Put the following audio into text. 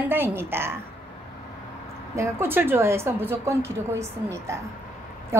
베란다입니다. 내가 꽃을 좋아해서 무조건 기르고 있습니다.